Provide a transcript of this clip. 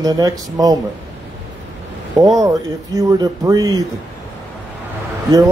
The next moment. Or if you were to breathe your